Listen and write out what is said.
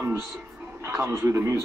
Comes with the music.